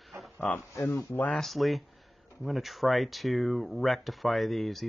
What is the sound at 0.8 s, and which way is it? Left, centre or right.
Speech, left.